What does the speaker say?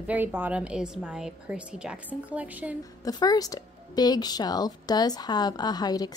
The very bottom is my Percy Jackson collection. The first big shelf does have a Heideck